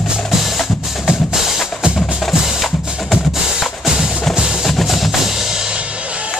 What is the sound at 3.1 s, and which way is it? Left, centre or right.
Music, centre.